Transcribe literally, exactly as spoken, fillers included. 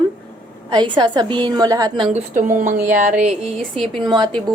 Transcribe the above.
Ay sasabihin mo lahat ng gusto mong mangyari, iisipin mo at ibu